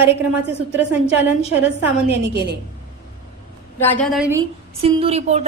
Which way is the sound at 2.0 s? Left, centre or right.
Right.